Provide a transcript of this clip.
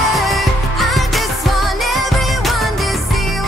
I just want everyone to see.